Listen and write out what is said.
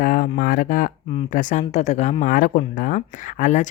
మారగా ప్రశాంతతగా మారకుండా అలా.